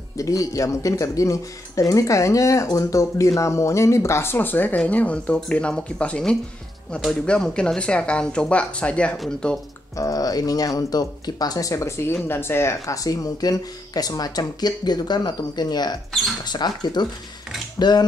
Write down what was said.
Jadi ya mungkin kayak begini. Dan ini kayaknya untuk dinamonya ini brushless ya kayaknya untuk dinamo kipas ini. Nggak tahu juga, mungkin nanti saya akan coba saja untuk ininya, untuk kipasnya saya bersihin dan saya kasih mungkin kayak semacam kit gitu kan, atau mungkin ya terserah gitu. Dan